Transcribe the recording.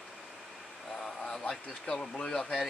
I like this color blue. I've had